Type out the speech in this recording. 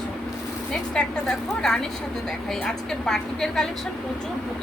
Next একটা দেখো, রানীর সাথে দেখাই। আজকে বাটিকের কালেকশন প্রচুর ঢুকে।